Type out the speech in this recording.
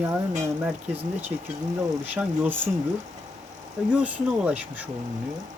Dünyanın merkezinde çekirdeğinde oluşan yosundur. Yosuna ulaşmış olunuyor.